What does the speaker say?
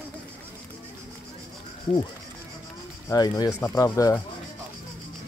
Ej, no jest naprawdę.